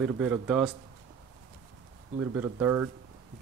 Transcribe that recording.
Little bit of dust, a little bit of dirt.